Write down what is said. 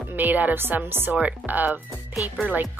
made out of some sort of paper like